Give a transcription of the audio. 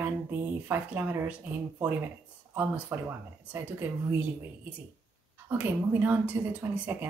Ran the 5 kilometers in 40 minutes, almost 41 minutes. So I took it really, really easy. Okay, moving on to the 22nd.